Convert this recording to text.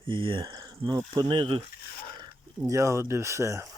Є. Ну, понизу ягоди все.